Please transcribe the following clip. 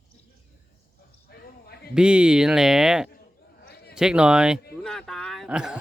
บี้นั่นแหละ เช็คหน่อย ดูหน้าตาหมอ